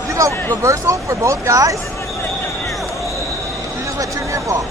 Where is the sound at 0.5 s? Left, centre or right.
Right.